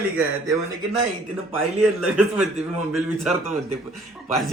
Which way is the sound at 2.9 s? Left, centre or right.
Centre.